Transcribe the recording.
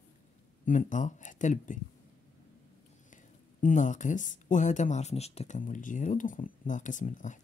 من A حتى ل B، ناقص، وهذا ما عرفناش التكامل ديالو، donc ناقص من A.